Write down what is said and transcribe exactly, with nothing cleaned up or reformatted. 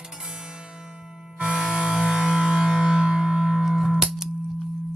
(no speech)